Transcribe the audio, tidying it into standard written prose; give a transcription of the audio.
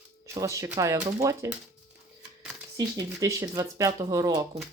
Що вас чекає в роботі в січні 2025 року?